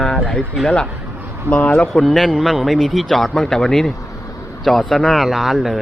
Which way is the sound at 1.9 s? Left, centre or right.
Centre.